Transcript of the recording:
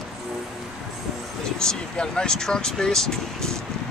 As you can see, you've got a nice trunk space.